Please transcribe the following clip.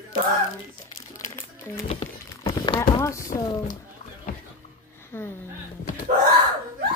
And I also have.